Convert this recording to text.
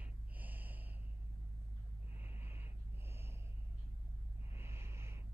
(no speech)